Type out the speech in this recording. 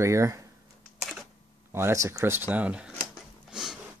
Right here. Oh, that's a crisp sound.